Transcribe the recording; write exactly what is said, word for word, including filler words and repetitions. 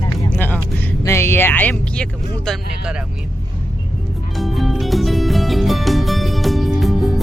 ના ને એ આ એમ કહે કે હું તમને કરાવું એમ.